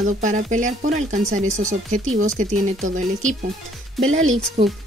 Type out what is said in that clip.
Para pelear por alcanzar esos objetivos que tiene todo el equipo. Ve la Leagues Cup.